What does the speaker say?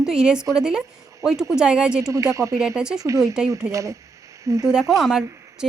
Erase করে দিলে ওইটুকু জায়গায় যেটুকু যা কপিরাইট আছে শুধু ওইটাই উঠে যাবে। কিন্তু দেখো আমার যে